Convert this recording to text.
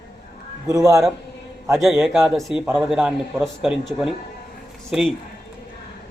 గురువారం అజ ఏకాదశి పర్వదినాన్ని పురస్కరించుకొని శ్రీ.